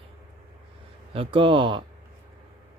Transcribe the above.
แล้วก็